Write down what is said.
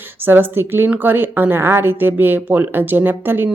સરસથી clean કરી અને આ રીતે બે પોલ જે નેપ્થેલિન.